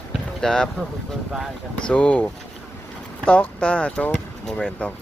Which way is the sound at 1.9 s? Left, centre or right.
Centre.